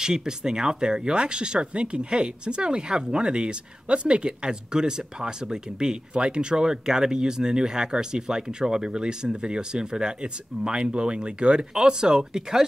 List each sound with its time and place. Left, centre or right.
0.0 s speech: centre